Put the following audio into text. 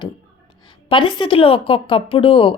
పరిస్థితులు ఒక్కొక్కప్పుడు.